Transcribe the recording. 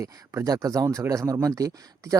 प्राजक्ता जाऊन सगळ्यासमोर म्हणते तिच्या.